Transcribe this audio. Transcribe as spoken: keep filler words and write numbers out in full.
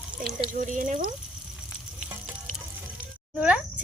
তেলটা ঝরিয়ে নেব। বন্ধুরা।